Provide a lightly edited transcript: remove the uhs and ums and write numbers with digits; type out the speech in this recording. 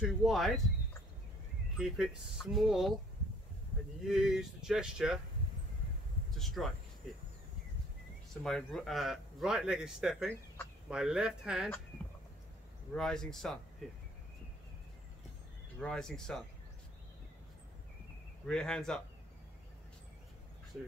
Too wide, keep it small and use the gesture to strike here. So my right leg is stepping, my left hand, rising sun here. Rising sun. Rear hands up. So